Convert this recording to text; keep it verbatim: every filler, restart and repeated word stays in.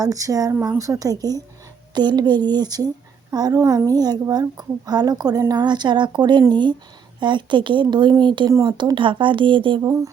লাগছে আর মাংস থেকে তেল বেরিয়েছে। আরও আমি একবার খুব ভালো করে নাড়াচাড়া করে নিয়ে এক থেকে দুই মিনিটের মতো ঢাকা দিয়ে দেব।